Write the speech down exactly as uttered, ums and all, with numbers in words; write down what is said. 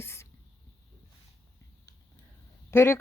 Перек.